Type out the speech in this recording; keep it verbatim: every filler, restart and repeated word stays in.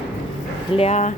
Для.